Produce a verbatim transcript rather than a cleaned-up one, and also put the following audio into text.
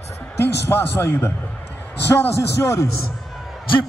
Tem espaço ainda. Senhoras e senhores, de